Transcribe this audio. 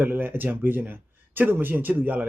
လည်းအကြံပေးချင်တယ်ချစ်သူမရှိရင်ချစ်သူရလာ။